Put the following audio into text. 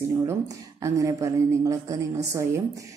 അങ്ങനെ പറഞ്ഞു, നിങ്ങളൊക്കെ നിങ്ങൾ സ്വയം.